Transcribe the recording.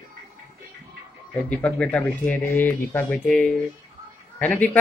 ये दीपक बेटा बैठे रे, दीपक बैठे है ना दीपक?